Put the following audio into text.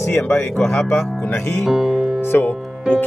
C ambayo iko hapa, kuna hii. So.